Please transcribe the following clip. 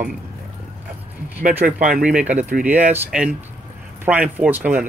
Metroid Prime Remake on the 3DS, and Prime 4 is coming on the